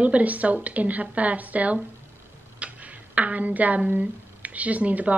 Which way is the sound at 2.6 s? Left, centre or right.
Right.